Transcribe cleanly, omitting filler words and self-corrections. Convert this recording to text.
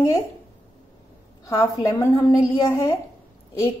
Half lemon हमने लिया है, एक।